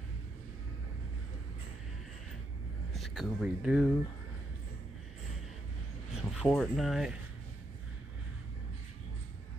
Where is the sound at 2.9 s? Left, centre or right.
Centre.